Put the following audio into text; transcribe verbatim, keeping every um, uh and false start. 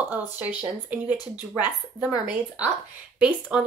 Illustrations, and you get to dress the mermaids up based on